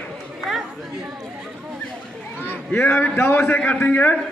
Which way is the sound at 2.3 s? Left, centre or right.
Left.